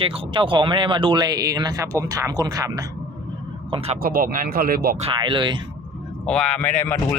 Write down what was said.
เจ้าของไม่ได้มาดูแลเองนะครับ ผมถามคนขับนะ คนขับเขาบอกงั้นเขาเลยบอกขายเลย เพราะว่าไม่ได้มาดู